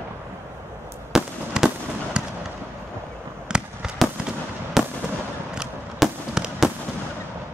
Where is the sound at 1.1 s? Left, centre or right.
Centre.